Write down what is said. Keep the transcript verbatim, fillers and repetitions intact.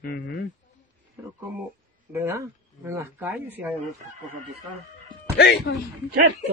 Uh-huh. Pero como, ¿verdad? En las calles y hay muchas cosas botadas. ¡Ey! ¡Quieto!